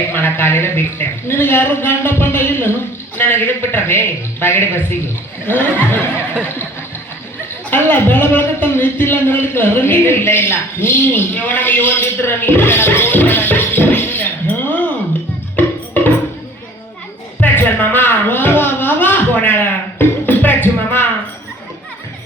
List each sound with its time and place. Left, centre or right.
0.1 s a man's voice: left
7.7 s speech: left
15.5 s music: left
17.4 s a sound: left